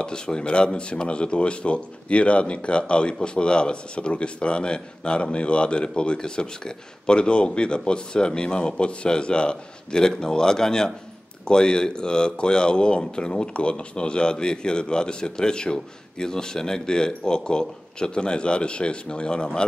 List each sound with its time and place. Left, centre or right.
0.0 s speech: left